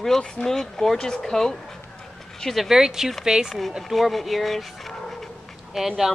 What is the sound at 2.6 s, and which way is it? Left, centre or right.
Speech, centre.